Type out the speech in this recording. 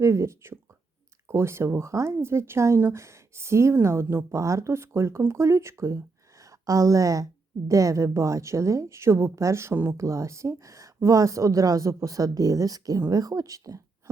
Вивірчук. Кося Вухань, звичайно, сів на одну парту з Кольком Колючкою. Але де ви бачили, щоб у першому класі вас одразу посадили з ким ви хочете?